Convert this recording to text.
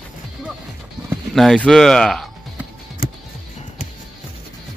ナイス。